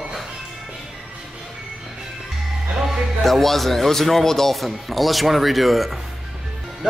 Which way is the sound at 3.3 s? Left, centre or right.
Centre.